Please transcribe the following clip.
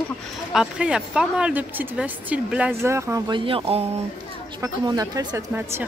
Après, il y a pas mal de petites vestes style blazer, hein, vous voyez, en... Je sais pas comment on appelle cette matière.